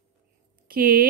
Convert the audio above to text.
K.